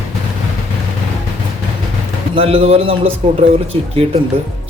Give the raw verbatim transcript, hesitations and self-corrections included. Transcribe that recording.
നല്ലതുപോലെ നമ്മൾ screw driver ചുറ്റിയിട്ടുണ്ട്.